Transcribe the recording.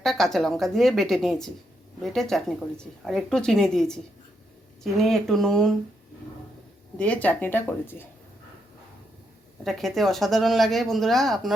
একটা কাঁচা লঙ্কা দিয়ে বেটে নিয়েছি, বেটে চাটনি করেছি, আর একটু চিনি দিয়েছি, চিনি একটু নুন দিয়ে চাটনিটা করেছি। এটা খেতে অসাধারণ লাগে বন্ধুরা। আপনারা।